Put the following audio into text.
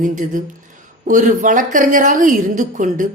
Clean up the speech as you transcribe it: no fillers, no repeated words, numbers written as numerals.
ஒரு வழக்கறிஞராக இருந்து கொண்டு.